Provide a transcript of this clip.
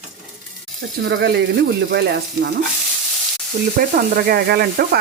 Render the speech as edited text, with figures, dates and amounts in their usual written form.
పచ్చిమిరపకాయలు వేగిని ఉల్లిపాయలు వేస్తున్నాను. ఉల్లిపాయ తొందరగా వేగాలంటే ఒక